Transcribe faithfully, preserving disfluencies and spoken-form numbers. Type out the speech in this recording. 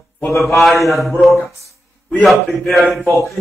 for the far He has brought us. We are preparing for.